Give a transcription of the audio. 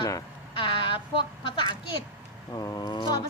น่ะ พวกภาษาอังกฤษ อ๋อ สอนภา